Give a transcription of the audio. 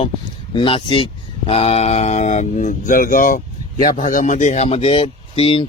नाशिक, जळगाव या भागामध्ये ह्यामध्ये 3.